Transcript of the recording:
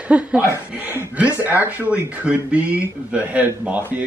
This actually could be the head mafia